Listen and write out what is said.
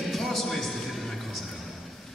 Ett par solister till den här konserten.